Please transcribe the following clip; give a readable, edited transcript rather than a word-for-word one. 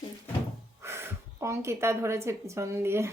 অঙ্কিতা ধরেছে পিছন দিয়ে।